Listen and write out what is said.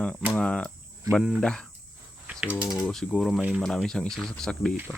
Mga banda. So siguro may marami siyang isasaksak dito.